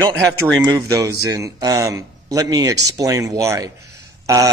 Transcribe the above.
Don't have to remove those, and let me explain why.